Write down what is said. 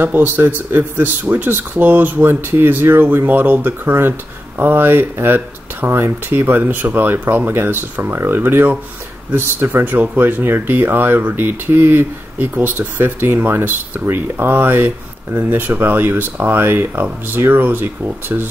Example states, if the switch is closed when t is 0, we modeled the current I at time t by the initial value problem. Again, this is from my earlier video. This differential equation here, di over dt equals to 15 minus 3i, and the initial value is I of 0 is equal to